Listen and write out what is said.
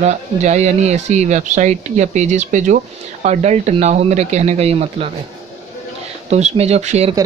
जाए, यानी ऐसी वेबसाइट या पेजेस पे जो अडल्ट ना हो, मेरे कहने का ये मतलब है। तो उसमें जब शेयर करें।